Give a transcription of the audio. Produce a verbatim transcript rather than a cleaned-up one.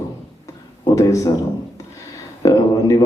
Uday sir. ನೀವು.